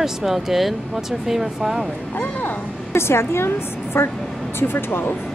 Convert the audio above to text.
Smell good. What's her favorite flower? I don't know. Chrysanthemums for 2 for 12.